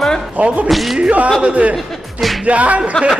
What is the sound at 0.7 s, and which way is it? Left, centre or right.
Speech, centre.